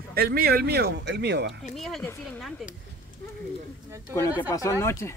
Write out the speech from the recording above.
El mío, el mío, el mío va. El mío es el decir en Nantes. Con lo que pasó anoche.